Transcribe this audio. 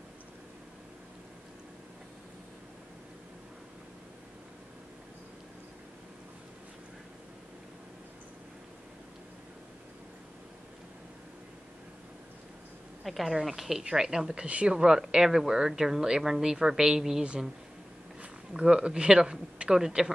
I got her in a cage right now because she'll run everywhere during labor and leave her babies and go to different.